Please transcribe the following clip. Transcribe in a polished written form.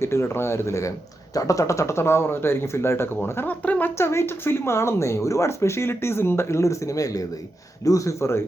Ticket കിട്ടണ കാര്യത്തിലൊക്കെ ചട്ട ചട്ട ചട്ട ചട്ടാ പറഞ്ഞിട്ടായിരിക്കും ഫില്ലായിട്ടൊക്കെ പോകുന്നത്. കാരണം അത്രയും much awaited film ആണെന്നേ. ഒരുപാട് സ്പെഷ്യാലിറ്റീസ് ഉള്ളൊരു സിനിമയല്ലേ ഇത്. ലൂസിഫർ.